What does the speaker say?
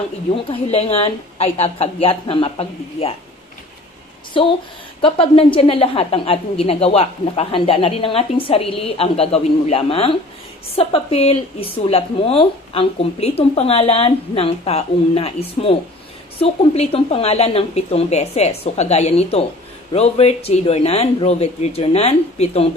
Ang iyong kahilingan ay kagyat na mapagbigyan. So, kapag nandyan na lahat ang ating ginagawa, nakahanda na rin ang ating sarili, ang gagawin mo lamang, sa papel, isulat mo ang kumpletong pangalan ng taong nais mo. So, kumpletong pangalan ng 7 beses. So, kagaya nito, Robert J. Dornan, Robert J. Dornan, 7.